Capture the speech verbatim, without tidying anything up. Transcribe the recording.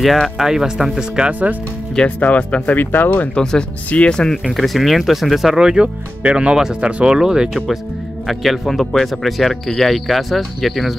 Ya hay bastantes casas, ya está bastante habitado, entonces sí es en, en crecimiento, es en desarrollo, pero no vas a estar solo. De hecho, pues aquí al fondo puedes apreciar que ya hay casas, ya tienes.